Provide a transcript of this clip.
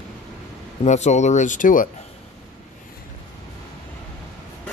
And that's all there is to it.